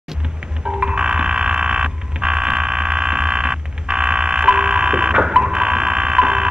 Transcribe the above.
(no speech)